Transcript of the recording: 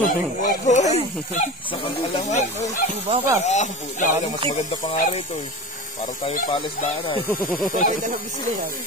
Boy! Sa pag-alamat, oy. Baba. Ah, puta, mas maganda pa nga rito eh. Para tayo palis daan ay. Ay, dalawang sila yan.